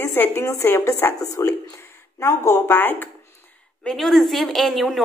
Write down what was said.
Setting saved successfully. Now go back. When you receive a new